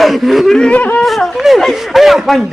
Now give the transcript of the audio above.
અલ્યા પણ.